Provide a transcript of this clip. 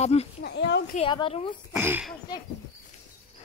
Na ja, okay, aber du musst dich nicht verstecken.